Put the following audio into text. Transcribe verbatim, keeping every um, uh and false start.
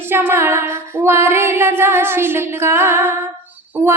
माळा वारीला जाशील का?